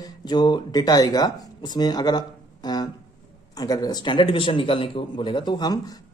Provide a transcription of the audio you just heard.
जो डेटा आएगा उसमें अगर स्टैंडर्ड डिविएशन निकालने को बोलेगा तो हम